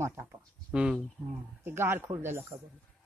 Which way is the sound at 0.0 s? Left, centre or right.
Right.